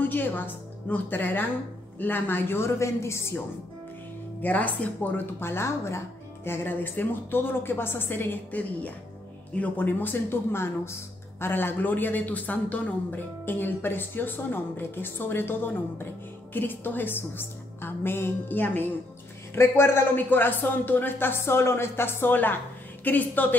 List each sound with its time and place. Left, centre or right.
0.0 s a man's voice: left
4.4 s a man's voice: left